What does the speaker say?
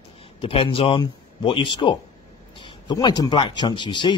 Depends on what you score. The white and black chunks you see